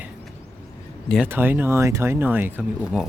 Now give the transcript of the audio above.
เดี๋ยวถอยหน่อย ถอยหน่อยเขามีอุโมงค์